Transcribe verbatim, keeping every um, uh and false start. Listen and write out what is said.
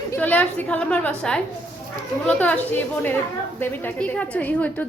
চলে আসছি খালাম্মার বাসায়, মূলত আসছি বোনের বেবিটাকে। কি খাচ্ছ? এই হয়তো।